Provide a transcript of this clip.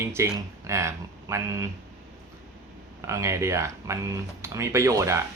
จริงๆมัน เอาไงดีอ่ะมันมีประโยชน์อ่ะ